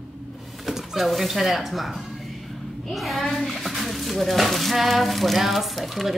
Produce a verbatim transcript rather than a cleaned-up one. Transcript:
So we're gonna try that out tomorrow. And let's see what else we have. What else? I feel like